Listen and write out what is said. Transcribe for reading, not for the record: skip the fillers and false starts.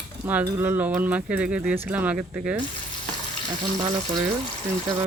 মাছগুলো লবণ মাখিয়ে রেখে দিয়েছিলাম আগের থেকে। এখন ভালো করে 3-4 বার।